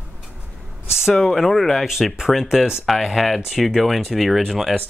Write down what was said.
So in order to actually print this, I had to go into the original